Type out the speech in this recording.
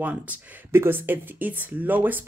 Want, because at its lowest